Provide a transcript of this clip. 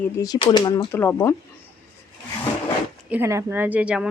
দিয়ে দিয়েছি পরিমাণ মতো লবণ। এখানে আপনারা যে যেমন।